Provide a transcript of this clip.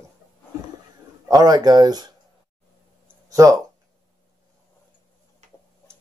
All right, guys. So,